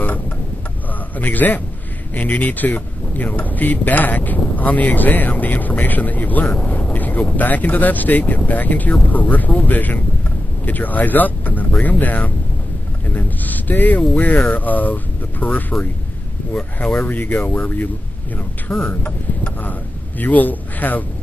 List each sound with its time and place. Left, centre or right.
1.1 s speech: left
17.0 s speech: left
18.7 s a sound: left